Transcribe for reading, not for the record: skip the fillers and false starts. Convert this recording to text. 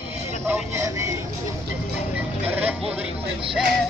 Repodrit el cel.